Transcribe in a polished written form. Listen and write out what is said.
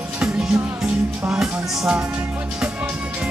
You'd be by my side.